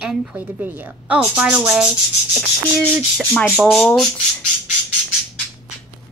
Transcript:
And play the video. Oh, by the way, excuse my bulge.